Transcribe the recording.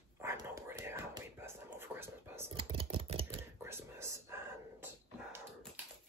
I'm not really a Halloween person, I'm more of a Christmas person. Christmas and